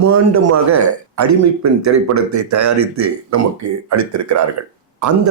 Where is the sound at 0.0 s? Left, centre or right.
Right.